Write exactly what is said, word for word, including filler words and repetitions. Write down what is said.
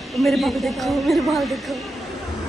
मेरे बाल देखो, मेरे बाल देखो।